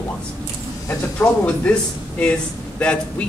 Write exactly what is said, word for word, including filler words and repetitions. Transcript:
Ones. And the problem with this is that we